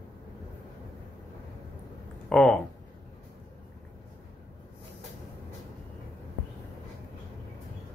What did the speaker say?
O.